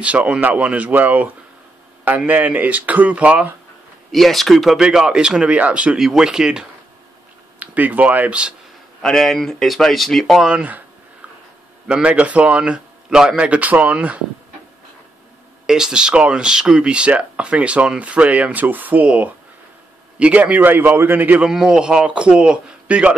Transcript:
So on that one as well. And then it's Cooper. Yes, Cooper, big up. It's going to be absolutely wicked. Big vibes. And then it's basically on the Megathon, like Megatron. It's the Scar and Scooby set. I think it's on 3 AM till 4. You get me, Raver? We're going to give them more hardcore. Big up.